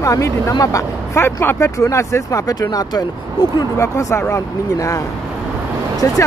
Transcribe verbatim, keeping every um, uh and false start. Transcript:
Maame di nam aba five pound petrol na six pound petrol na atɔ no, wo kunu de bɛkɔ sa round ne nyinaa. Sɛsi.